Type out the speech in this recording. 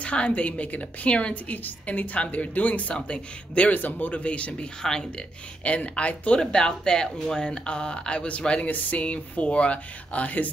Time they make an appearance, anytime they're doing something, there is a motivation behind it. And I thought about that when I was writing a scene for his